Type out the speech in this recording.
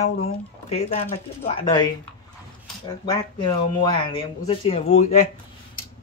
Đúng không? Thế gian là cứ đọa đầy. Các bác mua hàng thì em cũng rất chi là vui. Đây.